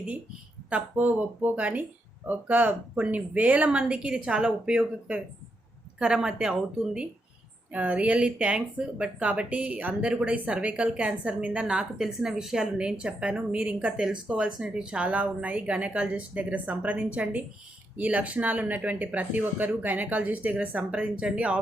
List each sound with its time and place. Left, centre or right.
0.7 s speech: centre